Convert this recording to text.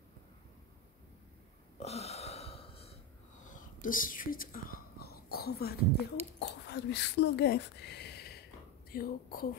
The streets are all covered. They're all covered with snow, guys. They're all covered.